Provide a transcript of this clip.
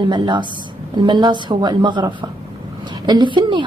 الملاس. الملاس هو المغرفة اللي في النهاية.